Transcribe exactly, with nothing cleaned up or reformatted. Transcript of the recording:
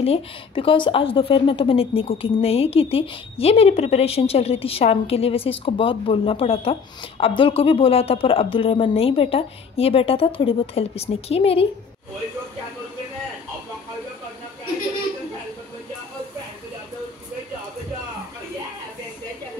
लिए, because आज दोपहर में तो मैंने इतनी कुकिंग नहीं की थी। ये मेरी प्रिपरेशन चल रही थी शाम के लिए। वैसे इसको बहुत बोलना पड़ा था, अब्दुल को भी बोला था, पर अब्दुल रहमान नहीं बैठा, ये बैठा था, थोड़ी बहुत हेल्प इसने की मेरी। क्या करूँगा मैं? अब करना क्या है?